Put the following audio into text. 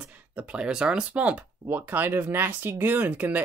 The players are in a swamp. What kind of nasty goon can they